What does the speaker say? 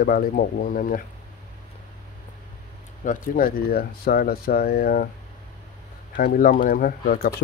301 luôn anh em nha. Rồi chiếc này thì size là size 25 anh em ha. Rồi cặp số.